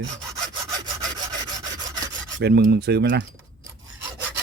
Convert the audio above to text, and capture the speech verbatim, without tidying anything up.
เป็นมึงมึงซื้อไหมล่ะ?